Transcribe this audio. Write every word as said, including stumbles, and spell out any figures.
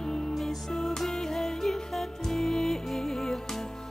بها الجهة.